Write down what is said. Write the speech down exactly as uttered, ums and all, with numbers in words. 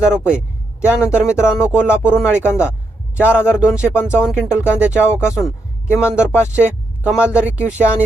हजार रुपये. त्यानंतर मित्रांनो, कोल्हापूर उन्हाळी कांदा चार हजार दोनशे पंचावन्न क्विंटल कांद्याची आवक असून किमान दर पाचशे, कमाल दर एकवीसशे आणि.